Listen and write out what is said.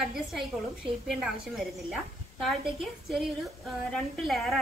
Adjust ആയിക്കോളും, shape ചെയ്യേണ്ട ആവശ്യം വരുന്നില്ല. താഴത്തേക്ക് ചെറിയൊരു 2 ലെയർ.